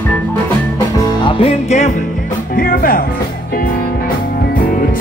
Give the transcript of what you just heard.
I've been gambling hereabouts.